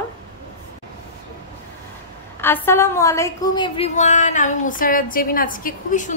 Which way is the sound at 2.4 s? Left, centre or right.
Centre.